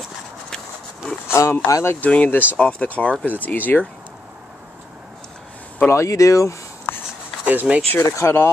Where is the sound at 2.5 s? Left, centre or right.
Centre.